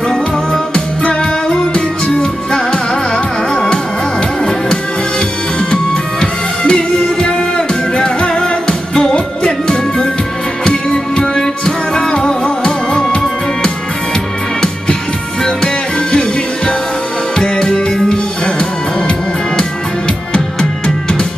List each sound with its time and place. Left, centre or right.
0.7 s music: left
4.4 s music: centre
15.4 s music: left